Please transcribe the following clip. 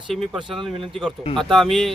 अशी मी प्रशासनाला विनंती करतो. आता आम्ही.